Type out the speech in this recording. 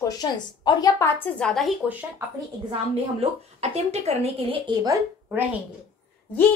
Questions और या 5 से ज्यादा ही क्वेश्चन अपनी एग्जाम में हम लोग अटेम्प्ट करने के लिए एबल रहेंगे। ये।